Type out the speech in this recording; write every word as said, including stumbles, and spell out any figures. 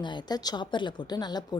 வெங்காயத்தை சாப்பரில் போட்டு நல்லா பொடி.